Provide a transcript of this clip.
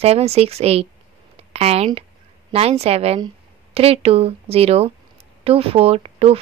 768 and 97320242।